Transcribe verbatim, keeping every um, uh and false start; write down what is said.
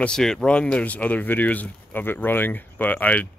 To see it run, there's other videos of it running, but I